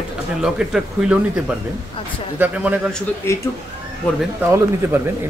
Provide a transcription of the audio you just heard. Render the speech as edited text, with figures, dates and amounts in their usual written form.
আপনি লকেটটা খুইলেও নিতে পারবেন। আচ্ছা। যদি আপনি মনে করেন শুধু এইটুক করবেন তাহলেও নিতে পারবেন। এই